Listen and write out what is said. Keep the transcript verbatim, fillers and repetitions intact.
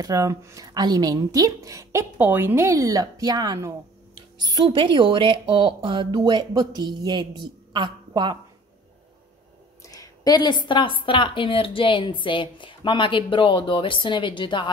Alimenti. E poi nel piano superiore ho eh, due bottiglie di acqua. Per le stra stra emergenze, mamma che brodo, versione vegetale.